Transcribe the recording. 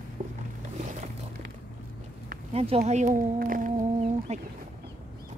にゃんちおはよう。はい。